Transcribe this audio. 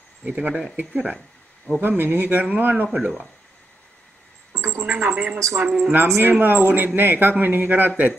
එතකොට එච්චරයි. ඕක මෙනෙහි කරනවා නොකඩවා. බුදු ගුණ නවයම ස්වාමීන් වහන්සේ. නවයම ඕනෙත් නෑ, එකක් මෙනෙහි කරත් ඇති.